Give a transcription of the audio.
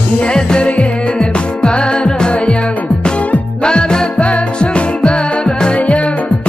Näzirgenip garaýaň, gara saçyň daraýaň.